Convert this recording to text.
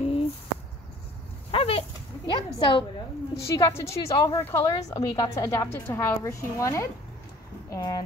Have it. Yep, so she got to choose all her colors. We got to adapt it to however she wanted. And